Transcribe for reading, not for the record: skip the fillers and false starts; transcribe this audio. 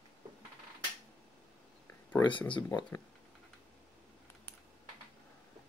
Pressing the button.